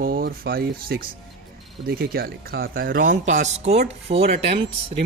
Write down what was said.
4 5 6। तो देखिए क्या लिखा आता है, wrong passcode, 4 attempts।